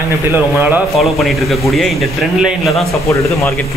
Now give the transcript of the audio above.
நிஃப்டியில் ரொம்ப நாளாக ஃபாலோ பண்ணிட்டு இருக்கக்கூடிய இந்த ட்ரெண்ட் லைனில் தான் சப்போர்ட் எடுத்து மார்க்கெட்.